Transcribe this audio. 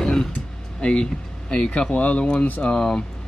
A couple other ones.